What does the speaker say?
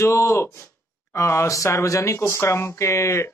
जो सार्वजनिक उपक्रम के।